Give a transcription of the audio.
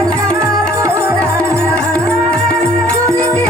पोराला.